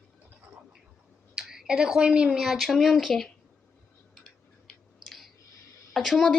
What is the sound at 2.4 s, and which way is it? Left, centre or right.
Speech, centre.